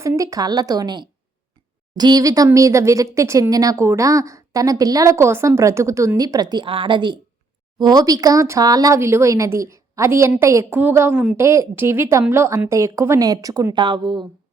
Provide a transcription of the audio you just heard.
కాళ్ళతోనే. జీవితం మీద విరక్తి చెందినా కూడా తన పిల్లల కోసం బ్రతుకుతుంది ప్రతి ఆడది. ఓపిక చాలా విలువైనది. అది ఎంత ఎక్కువగా ఉంటే జీవితంలో అంత ఎక్కువ నేర్చుకుంటావు.